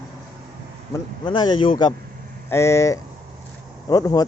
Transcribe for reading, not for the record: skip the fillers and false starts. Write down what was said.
มันน่าจะอยู่กับ ไอ้ รถหัว